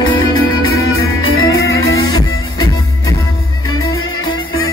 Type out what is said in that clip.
(no speech)